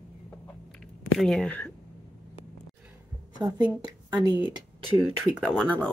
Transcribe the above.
Yeah. So I think I need to tweak that one a little.